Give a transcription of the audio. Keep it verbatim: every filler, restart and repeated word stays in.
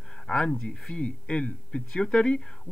عندي في ال pituitary.